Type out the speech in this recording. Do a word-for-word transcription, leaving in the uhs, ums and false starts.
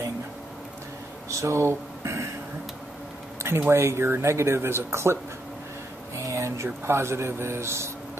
So anyway, your negative is a clip and your positive is